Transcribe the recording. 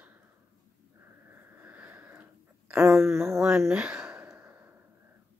One.